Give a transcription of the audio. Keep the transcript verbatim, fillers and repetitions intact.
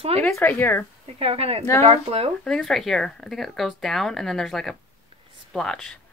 Maybe it's right here. Like how kind of no, the dark blue? I think it's right here. I think it goes down and then there's like a splotch.